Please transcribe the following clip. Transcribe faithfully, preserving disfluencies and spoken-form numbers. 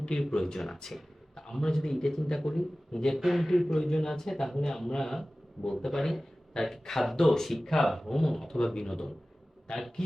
প্রয়োজন আছে? তা আমরা যদি এটা চিন্তা করি যে কোনটির প্রয়োজন আছে, তাহলে আমরা বলতে পারি তার খাদ্য, শিক্ষা, ভ্রমণ অথবা বিনোদন। তার কি?